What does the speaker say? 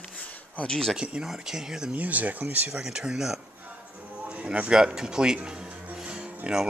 Oh geez, I can't, you know what, I can't hear the music. Let me see if I can turn it up. And I've got complete, you know,